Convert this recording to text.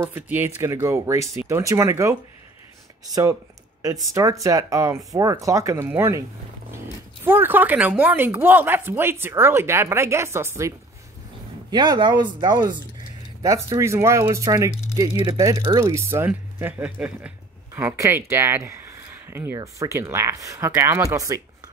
458's gonna go racing. Don't you want to go? So it starts at 4 o'clock in the morning. 4 o'clock in the morning? Whoa, that's way too early, Dad, but I guess I'll sleep. Yeah, that's the reason why I was trying to get you to bed early, son. Okay, Dad. And your freaking laugh. Okay, I'm gonna go sleep.